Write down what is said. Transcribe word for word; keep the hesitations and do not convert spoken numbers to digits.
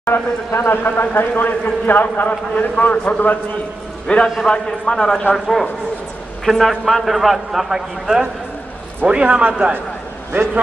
Հանրապետության աշխատանքային օրենսգրքի հարյուր քառասուներեքերորդ հոդվածի վերաձևակերպման առաջարկով քննարկման դրված նախագիծը, որի համաձայն վեց։